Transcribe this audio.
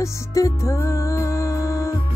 してた。